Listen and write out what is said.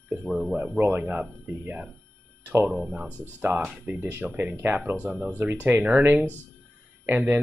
Because we're rolling up the total amounts of stock, the additional paid-in capitals on those, the retained earnings, and then